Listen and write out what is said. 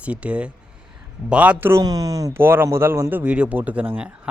பேசிட்டு பாத்ரூம் போகிற முதல் வந்து வீடியோ போட்டுக்கிறேங்க.